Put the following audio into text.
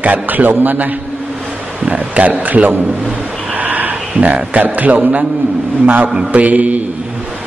កើតឃ្លុងណា កើតឃ្លុងណា កើតឃ្លុងហ្នឹងមកអំពី